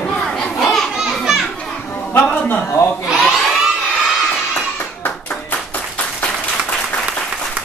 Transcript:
مع بعضنا. Okay.